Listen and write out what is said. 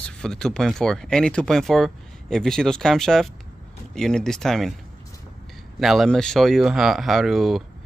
For the 2.4, any 2.4, if you see those camshaft, you need this timing. Now let me show you how to.